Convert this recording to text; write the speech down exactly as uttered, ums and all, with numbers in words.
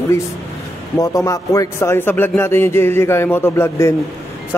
Motomac Works. Saka yung sa vlog natin, yung J L J Kaya Moto Vlog din.